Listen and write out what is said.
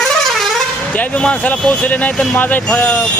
त्या बी माणसाला पोहोचले नाही तर माझाही.